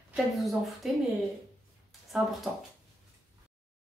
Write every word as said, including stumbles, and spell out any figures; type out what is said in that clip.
Peut-être vous vous en foutez, mais c'est important.